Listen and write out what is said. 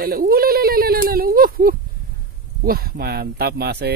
Wah, mantap Mas.